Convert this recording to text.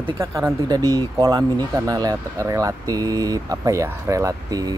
Ketika karantina di kolam ini karena relatif apa ya, relatif.